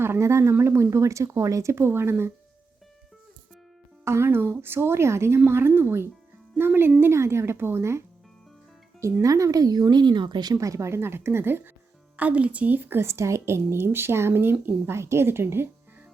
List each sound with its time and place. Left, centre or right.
0.0 s speech: right
1.8 s speech: right
4.0 s speech: right
7.0 s speech: right
9.2 s speech: right
10.5 s speech: right
12.1 s speech: right